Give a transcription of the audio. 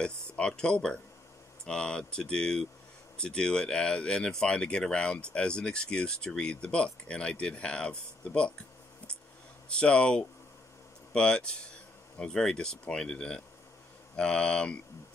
October to do it as, and then find to get around as an excuse to read the book. And I did have the book. So, but I was very disappointed in it.